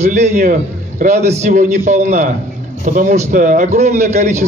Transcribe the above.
Сожалению, радость его не полна, потому что огромное количество.